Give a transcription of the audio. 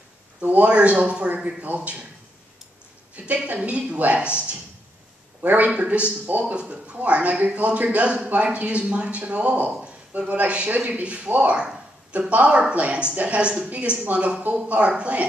The water is all for agriculture. If you take the Midwest, where we produce the bulk of the corn, agriculture doesn't quite use much at all. But what I showed you before, the power plants that has the biggest amount of coal power plant.